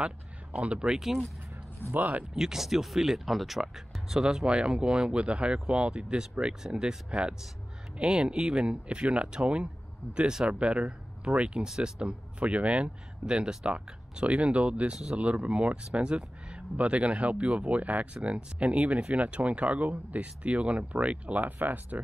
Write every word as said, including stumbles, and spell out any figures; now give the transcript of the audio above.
On the braking, but you can still feel it on the truck. So that's why I'm going with the higher quality disc brakes and disc pads. And even if you're not towing, these are better braking system for your van than the stock. So even though this is a little bit more expensive, but they're gonna help you avoid accidents. And even if you're not towing cargo, they still gonna brake a lot faster.